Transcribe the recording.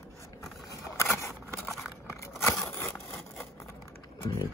You